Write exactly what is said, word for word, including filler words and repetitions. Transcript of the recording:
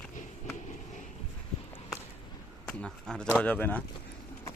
না, আর যাওয়া যাবে না।